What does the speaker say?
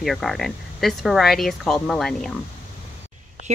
Your garden. This variety is called Millennium. Here.